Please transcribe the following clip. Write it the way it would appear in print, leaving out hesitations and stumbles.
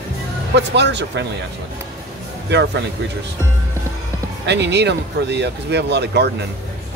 But spiders are friendly, actually. They are friendly creatures. And you need them for the, because we have a lot of gardening.